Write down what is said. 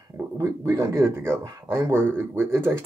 We gonna get it together. I ain't worried. It takes.